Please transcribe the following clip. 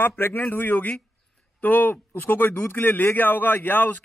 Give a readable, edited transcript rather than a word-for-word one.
Pregnant हुई होगी तो उसको कोई दूध के लिए ले गया होगा या उसके।